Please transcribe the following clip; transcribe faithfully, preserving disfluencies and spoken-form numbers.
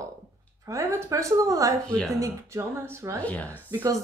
Private personal life with Yeah. Nick Jonas, right? Yes. Because.